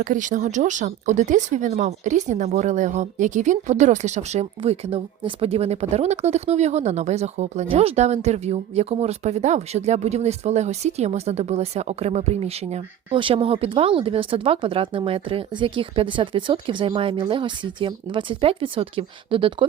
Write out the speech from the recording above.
40-річного Джоша, у дитинстві він мав різні набори Лего, які він, подорослішавши, викинув. Несподіваний подарунок надихнув його на нове захоплення. Джош дав інтерв'ю, в якому розповідав, що для будівництва Лего Сіті йому знадобилося окреме приміщення. Площа мого підвалу 92 квадратні метри, з яких 50% займає мій Лего Сіті, 25% – додаткові.